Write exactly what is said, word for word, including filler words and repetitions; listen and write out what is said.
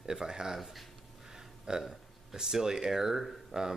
If I have a, a silly error, um,